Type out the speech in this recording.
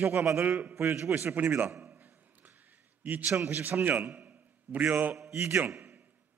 효과만을 보여주고 있을 뿐입니다. 2093년 무려 이경.